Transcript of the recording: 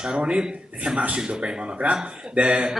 Vásárolni, nekem más indokaim vannak rá, de.